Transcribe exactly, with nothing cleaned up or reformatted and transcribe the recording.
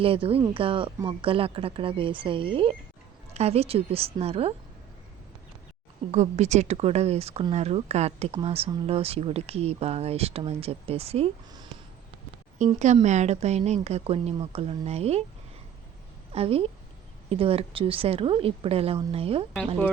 లేదు, ఇంకా మొగ్గలు అక్కడక్కడ వేసాయి, అవి చూపిస్తున్నారు. గొబ్బి చెట్టు కూడా వేసుకున్నారు, కార్తీక మాసంలో శివుడికి బాగా ఇష్టం అని చెప్పేసి. ఇంకా మేడ పైన ఇంకా కొన్ని మొక్కలు ఉన్నాయి, అవి ఇదివరకు చూశారు, ఇప్పుడు ఎలా ఉన్నాయో మళ్ళీ.